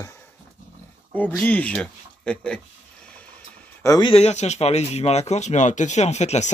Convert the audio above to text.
Oblige. Ah oui, d'ailleurs, tiens, je parlais vivement la Corse, mais on va peut-être faire en fait la